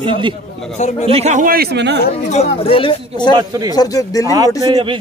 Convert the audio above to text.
लिखा हुआ है इसमें ना। जो रेलवे सर जो दिल्ली नोटिस अभी।